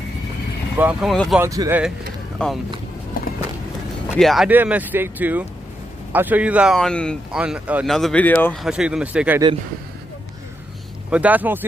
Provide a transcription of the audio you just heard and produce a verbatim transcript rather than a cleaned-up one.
But I'm coming with a vlog today. Um, yeah, I did a mistake too. I'll show you that on, on another video. I'll show you the mistake I did. But that's mostly.